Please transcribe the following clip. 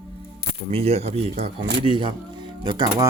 ผมมีเยอะครับพี่ก็ของดีๆครับ เดี๋ยวกะว่า